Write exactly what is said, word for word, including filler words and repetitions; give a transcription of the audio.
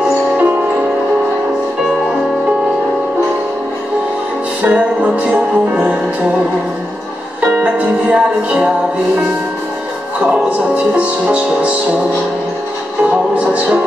Fermati un momento, metti via le chiavi, cosa ti è successo? Cosa c'è?